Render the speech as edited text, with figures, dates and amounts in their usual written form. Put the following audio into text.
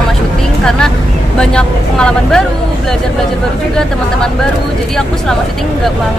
Syuting karena banyak pengalaman baru, belajar-belajar baru juga, teman-teman baru. Jadi aku selama syuting nggak.